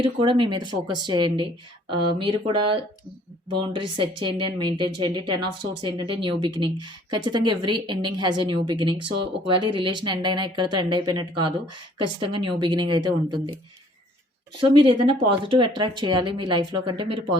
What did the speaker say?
మీరు కూడా మీ మీద ఫోకస్ చేయండి. మీరు కూడా బౌండరీస్ సెట్ చేయండి అండ్ మెయింటైన్ చేయండి. Ten of swords ఏంటంటే న్యూ బిగినింగ్. ఖచ్చితంగా every ending has a new beginning. So, ఒకవేళ ఈ రిలేషన్ ఎండ్ అయినా ఇక్కడితో ఎండ్ అయిపోయినట్టు కాదు. ఖచ్చితంగా న్యూ బిగినింగ్ అయితే ఉంటుంది. సో, మీరు ఏదైనా పాజిటివ్ అట్రాక్ట్ చేయాలి మీ లైఫ్లో కంటే మీరు.